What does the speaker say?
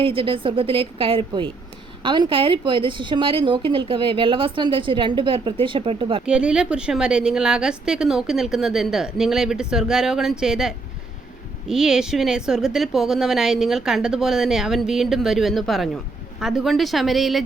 അനുഗ്രഹിച്ചിട്ട് സ്വർഗത്തിലേക്ക് കയറിപ്പോയി. അവൻ കയറിപ്പോയത് ശിഷ്യന്മാരെ നോക്കി നിൽക്കവേ വെള്ളവസ്ത്രം ധരിച്ച് രണ്ടുപേർ പ്രത്യക്ഷപ്പെട്ടു. ഗലീല പുരുഷന്മാരെ, നിങ്ങൾ ആകാശത്തേക്ക് നോക്കി നിൽക്കുന്നതെന്ത്? നിങ്ങളെ വിട്ട് സ്വർഗാരോഹണം ചെയ്ത ഈ യേശുവിനെ സ്വർഗത്തിൽ പോകുന്നവനായി നിങ്ങൾ കണ്ടതുപോലെ തന്നെ അവൻ വീണ്ടും വരുമെന്ന് പറഞ്ഞു. അതുകൊണ്ട് ശമര്യയിലെ.